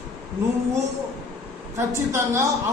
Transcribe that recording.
నువ్వు ఖచ్చితంగా.